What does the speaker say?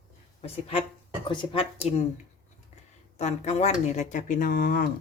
ข้อยสิผัดกินตอนกลางวันนี่แหละจ้ะพี่น้อง